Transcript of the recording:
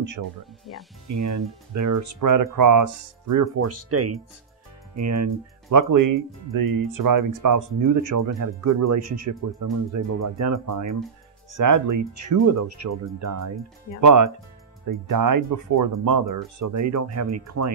Children. And they're spread across 3 or 4 states. And luckily, the surviving spouse knew the children, had a good relationship with them, and was able to identify them. Sadly, 2 of those children died, but they died before the mother, so they don't have any claim.